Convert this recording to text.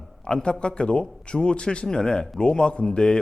안타깝게도 주후 70년에 로마 군대에